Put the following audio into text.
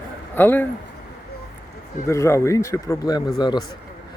Але у держави інші проблеми зараз.